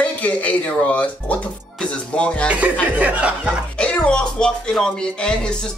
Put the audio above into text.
Naked Adin Ross. What the f is this long ass title? Adin Ross walked in on me and his sister.